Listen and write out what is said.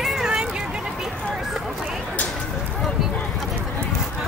Time you're gonna be first, okay?